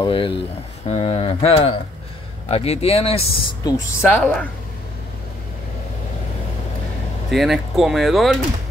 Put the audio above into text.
Verla. Ajá. Aquí tienes tu sala. Tienes comedor.